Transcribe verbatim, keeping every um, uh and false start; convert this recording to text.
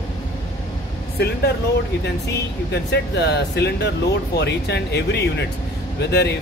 Cylinder load, you can see, you can set the cylinder load for each and every unit, whether if